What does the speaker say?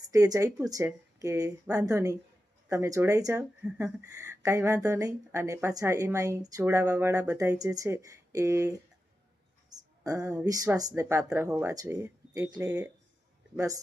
Stage આપ્યું છે કે વાંધો નહીં, તમે જોડાઈ જાઓ, કાંઈ વાંધો નહીં. અને પાછા એમાંય જોડાવાવાળા બધાય જે છે એ વિશ્વાસને પાત્ર હોવા જોઈએ. એટલે બસ.